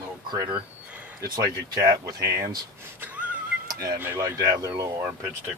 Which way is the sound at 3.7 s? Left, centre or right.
Right.